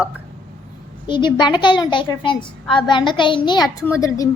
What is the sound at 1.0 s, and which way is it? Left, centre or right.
A child's voice, centre.